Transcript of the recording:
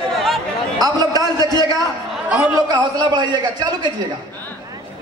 आप लोग डांस देखिएगा और हम लोग का हौसला बढ़ाइएगा। चालू कीजिएगा।